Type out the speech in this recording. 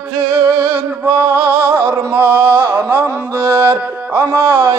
Bütün varım anamdır. Ana.